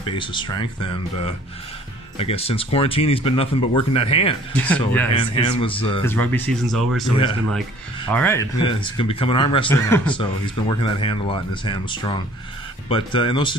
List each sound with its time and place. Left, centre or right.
0.0 s speech: centre
6.1 s speech: centre
8.1 s speech: centre